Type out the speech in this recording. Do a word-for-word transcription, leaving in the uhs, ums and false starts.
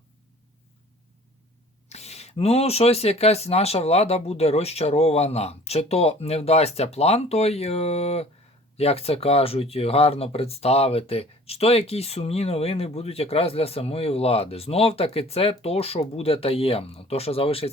Ну, щось якась наша влада буде розчарована. Чи то не вдасться план той, е, як це кажуть, гарно представити, чи то якісь сумні новини будуть якраз для самої влади. Знов таки, це то, що буде таємно, то, що залишиться.